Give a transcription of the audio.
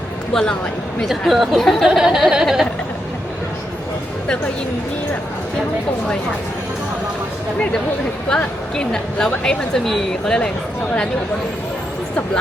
บัวลอยไม่ใช่ แต่เคยกินที่แบบที่ฮ่องกงอะไรเงี้ย ไม่อยากจะพูดเลยว่ากินอะแล้วไอ้มันจะมีเขาเรียกอะไรช็อกโกแลตอยู่ข้างบนสำลัก